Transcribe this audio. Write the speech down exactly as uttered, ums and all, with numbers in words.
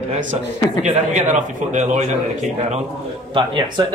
Okay, so we'll get that, we'll get that off your foot there, Laura. You don't need to keep that on. But yeah, so.